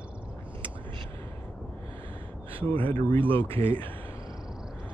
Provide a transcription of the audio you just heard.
So it had to relocate.